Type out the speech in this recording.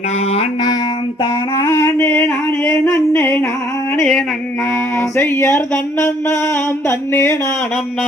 நானாம் தானானே நானே நன்னே நானே நன்னா. செய்யர் தன்னண்ணாம் தன்னே நானண்ணா.